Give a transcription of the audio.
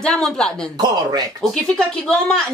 Diamond Platnumz. Correct. Ukifika Kigoma.